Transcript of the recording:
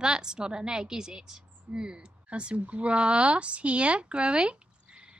That's not an egg, is it? There's some grass here growing.